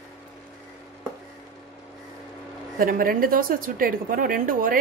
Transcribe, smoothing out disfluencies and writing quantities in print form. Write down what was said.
இப்போ நம்ம 2 தோசை சுட்டு எடுக்க போகிறோம். ரெண்டு ஒரே